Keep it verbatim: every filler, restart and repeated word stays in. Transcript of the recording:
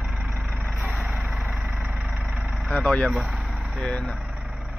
看得到烟不？天哪！